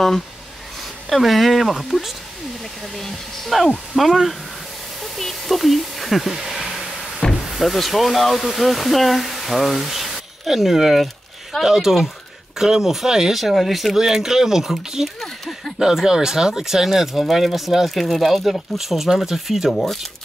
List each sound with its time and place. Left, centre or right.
1.1 s speech: centre
7.2 s a sound: centre
7.5 s speech: centre
15.1 s speech: centre
15.8 s speech: centre
19.8 s speech: centre